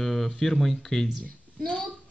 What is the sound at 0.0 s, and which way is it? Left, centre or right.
Speech, centre.